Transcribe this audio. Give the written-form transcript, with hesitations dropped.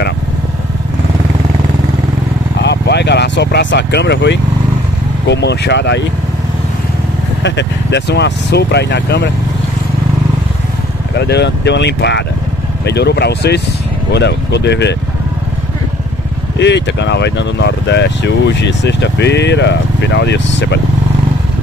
Canal. Rapaz, galera, só pra essa câmera foi. Ficou manchada aí. Desce uma sopra aí na câmera. Agora deu uma limpada. Melhorou pra vocês? Ou não? Ficou dever. Eita, canal vai dando Nordeste hoje, sexta-feira, final de semana.